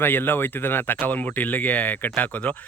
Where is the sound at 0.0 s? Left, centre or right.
Left.